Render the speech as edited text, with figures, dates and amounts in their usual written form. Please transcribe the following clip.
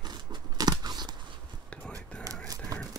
Go like that right there.